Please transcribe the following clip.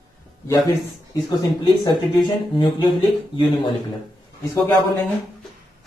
या फिर इसको simply substitution nucleophilic unimolecular. इसको क्या बोलेंगे?